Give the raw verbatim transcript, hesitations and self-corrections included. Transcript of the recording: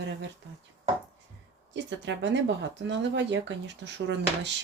Перевертати. Тісто треба небагато наливати, я, звісно, шуранула ще.